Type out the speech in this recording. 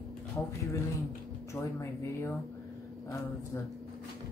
Hope you really enjoyed my video of the.